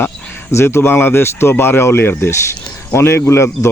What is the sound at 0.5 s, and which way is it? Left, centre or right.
Speech, left.